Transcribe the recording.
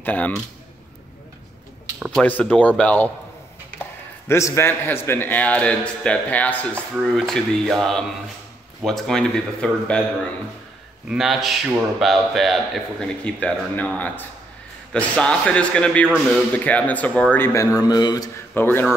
Them. Replace the doorbell. This vent has been added that passes through to the what's going to be the third bedroom. Not sure about that, if we're going to keep that or not. The soffit is going to be removed. The cabinets have already been removed, but we're going to